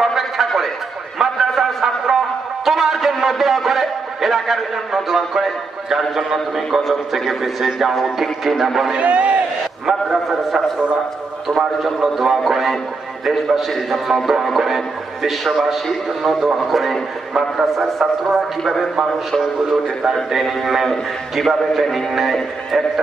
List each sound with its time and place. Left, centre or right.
0.0 s a sound: centre
1.6 s music: centre
2.6 s a man's voice: centre
9.0 s a man's voice: right
9.8 s a man's voice: centre
11.8 s a man's voice: centre
19.7 s a man's voice: centre